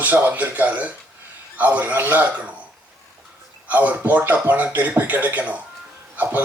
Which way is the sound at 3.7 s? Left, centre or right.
Right.